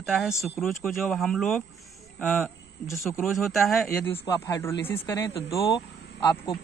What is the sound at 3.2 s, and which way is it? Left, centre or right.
Speech, centre.